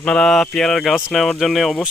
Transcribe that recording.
আপনারা পেয়ারার গাছ নেওয়ার জন্য অবশ্যই।